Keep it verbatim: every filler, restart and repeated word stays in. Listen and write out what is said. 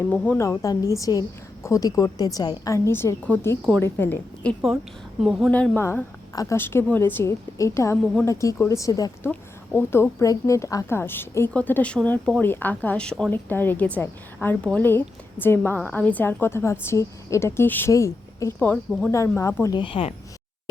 মোহনাও তার নিজের ক্ষতি করতে চায় আর নিজের ক্ষতি করে ফেলে। এরপর মোহনার মা আকাশকে বলে যে এটা মোহনা কি করেছে দেখতো, ও তো প্রেগনেন্ট আকাশ। এই কথাটা শোনার পরে আকাশ অনেকটা রেগে যায় আর বলে যে মা, আমি যার কথা ভাবছি এটা কি সেই? এরপর মোহনার মা বলে হ্যাঁ।